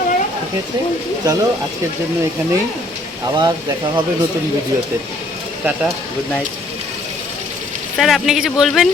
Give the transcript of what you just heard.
ঠিক আছে, চলো আজকের জন্য এখানেই, আবার দেখা হবে নতুন ভিডিওতে। Tata, good night. Sir আপনি কিছু বলবেন?